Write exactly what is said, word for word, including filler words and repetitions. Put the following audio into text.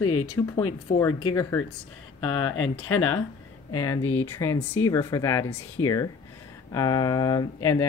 A two point four gigahertz uh, antenna, and the transceiver for that is here. Um, and then